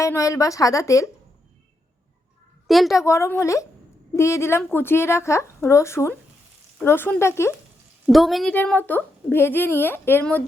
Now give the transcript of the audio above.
Oil বা সাদা তেল। তেলটা গরম হলে দিয়ে দিলাম কুচিয়ে রাখা রসুন। রসুনটাকে 2 মিনিটের মতো ভেজে নিয়ে এর মধ্যে।